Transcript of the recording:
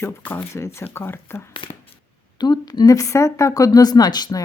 Що вказує ця карта? Тут не все так однозначно.